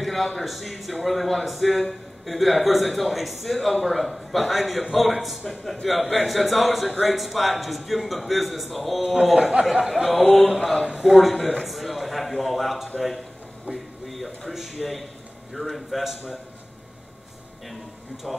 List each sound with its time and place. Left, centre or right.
0.0 s a man's voice: centre
5.4 s a man's voice: centre
5.9 s a man's voice: centre
9.0 s speech: centre
9.7 s speech: centre
11.1 s a man's voice: centre
11.6 s a sound: centre
12.9 s speech: left
13.7 s a sound: centre
14.8 s a man's voice: centre
18.3 s a man's voice: centre